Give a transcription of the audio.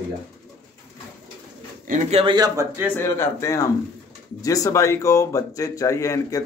भैया इनके भैया बच्चे सेल करते हैं हम। जिस भाई को बच्चे चाहिए इनके।